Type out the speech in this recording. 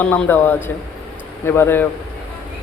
নাম দেওয়া আছে। এবারে।